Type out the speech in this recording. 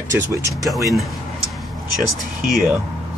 Which go in just here.